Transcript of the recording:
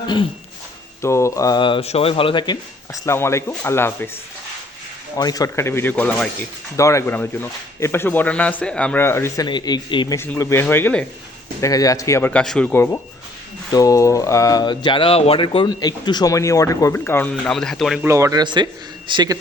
তো সবাই ভালো থাকেন, আসসালামু আলাইকুম, আল্লাহ হাফিজ। অনেক শর্টকাটে ভিডিও করলাম আর কি, দোয়া রাখবেন আমাদের জন্য। এর পাশে বর্ডার না আছে, আমরা রিসেন্ট এই মেশিনগুলো বের হয়ে গেলে দেখা যায় আজকেই আবার কাজ শুরু করব। তো যারা অর্ডার করবেন একটু সময় নিয়ে অর্ডার করবেন, কারণ আমাদের হাতে অনেকগুলো অর্ডার আছে, সেক্ষেত্রে।